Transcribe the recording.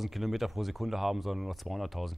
Kilometer pro Sekunde haben, sondern nur noch 200.000.